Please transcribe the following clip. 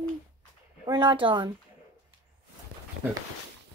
We're not done.